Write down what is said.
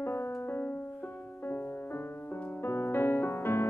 (no speech)